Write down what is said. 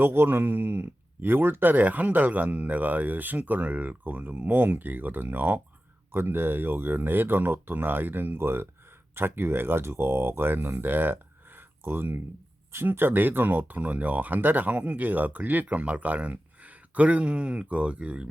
요거는 2월 달에 한 달간 내가 이 신권을 좀 모은 게거든요. 근데 여기 네이더노트나 이런 거 찾기 위해 가지고 그 했는데, 그 진짜 네이더노트는요, 한 달에 한 개가 걸릴까 말까 하는 그런.